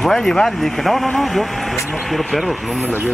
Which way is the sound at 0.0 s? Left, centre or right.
Centre.